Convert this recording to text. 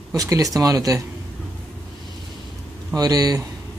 उसके लिए इस्तेमाल होता है। और।